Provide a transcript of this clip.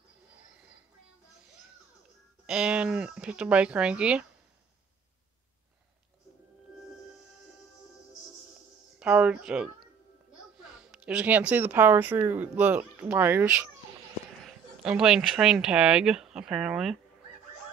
And picked up by Cranky. Power. You just can't see the power through the wires. I'm playing train tag, apparently.